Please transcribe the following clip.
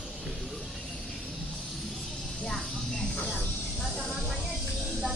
Ya, oke. Ya. Kacamatanya di.